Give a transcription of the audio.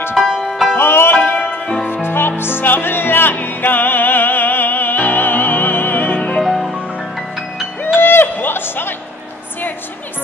On the rooftops of London. What a sight! Sarah Chimney.